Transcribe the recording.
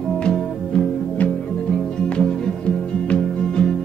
(no speech)